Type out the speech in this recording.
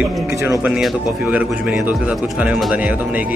Kitchen open नहीं है तो कॉफ़ी वगैरह कुछ भी नहीं है, तो उसके साथ कुछ खाने में मज़ा नहीं आएगा, तो हमने एक ही।